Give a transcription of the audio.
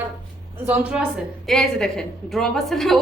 যন্ত্র আছে, এই যে দেখেন ড্রপ আছে না।